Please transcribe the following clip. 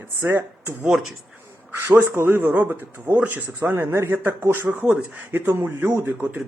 Це творчість. Щось, коли ви робите творче, сексуальна енергія також виходить. І тому люди, котрі